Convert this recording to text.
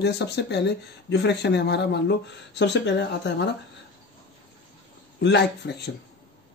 सबसे पहले जो फ्रैक्शन है हमारा, मान लो सबसे पहले आता है हमारा लाइक फ्रैक्शन।